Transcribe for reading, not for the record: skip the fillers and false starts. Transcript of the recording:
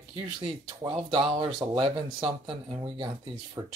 Usually $12, 11 something, and we got these for